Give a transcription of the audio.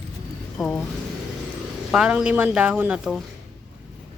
Oh. Parang limang dahon na to.